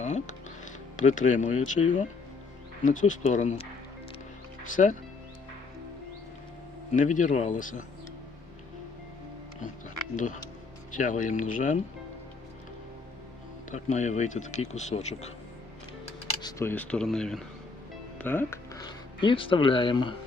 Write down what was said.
Так, притримуючи його на цю сторону. Все. Не відірвалося. Отак. Дотягуємо ножем. Так має вийти такий кусочок. З тої сторони він. Так. І вставляємо.